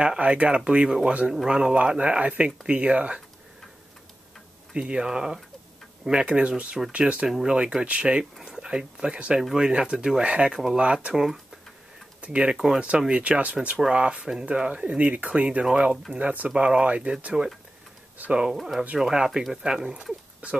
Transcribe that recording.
I gotta believe it wasn't run a lot, and I think the mechanisms were just in really good shape. Like I said, I really didn't have to do a heck of a lot to them to get it going. Some of the adjustments were off, and it needed cleaned and oiled, and that's about all I did to it. So I was real happy with that. And so.